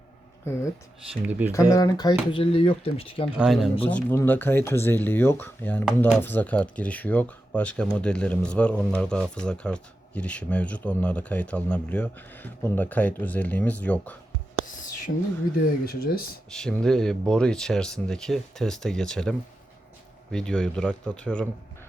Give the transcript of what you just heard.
Evet. Şimdi bir de Kameranın kayıt özelliği yok demiştik yanlış Aynen, hatırlamıyorsam. Bunda kayıt özelliği yok. Yani bunda hafıza kart girişi yok. Başka modellerimiz var. Onlarda hafıza kart girişi mevcut. Onlarda kayıt alınabiliyor. Bunda kayıt özelliğimiz yok. Şimdi videoya geçeceğiz. Şimdi boru içerisindeki teste geçelim. Videoyu duraklatıyorum.